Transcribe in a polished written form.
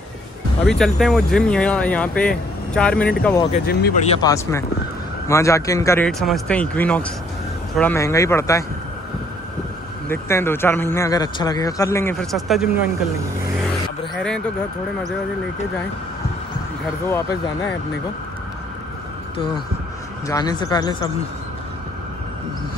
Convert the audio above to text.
अभी चलते हैं वो जिम, यहाँ पे 4 मिनट का वॉक है, जिम भी बढ़िया पास में, वहाँ जाके इनका रेट समझते हैं। इक्विनॉक्स थोड़ा महंगा ही पड़ता है, देखते हैं 2-4 महीने अगर अच्छा लगेगा कर लेंगे, फिर सस्ता जिम ज्वाइन कर लेंगे। अब रह रहे हैं तो घर थोड़े मज़े वज़े लेके जाएं, घर तो वापस जाना है अपने को, तो जाने से पहले सब।